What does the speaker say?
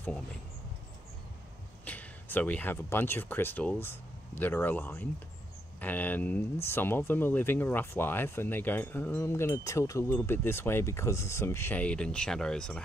Forming. So we have a bunch of crystals that are aligned, and some of them are living a rough life, and they go, oh, I'm going to tilt a little bit this way because of some shade and shadows that I